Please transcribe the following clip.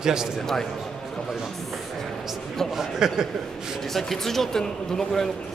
冷やして、はい、頑張ります。実際欠場ってどのぐらいの？